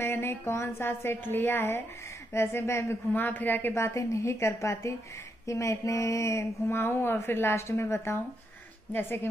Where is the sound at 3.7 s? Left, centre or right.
Left.